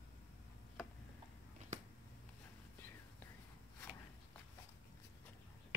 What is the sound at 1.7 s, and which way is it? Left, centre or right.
Finger snapping, right.